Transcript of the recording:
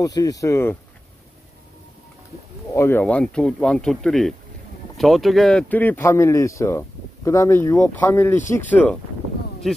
House is 어디야? 1, 2, 1, 2, 3. 저쪽에 3 families. 그 다음에 your family 6. This.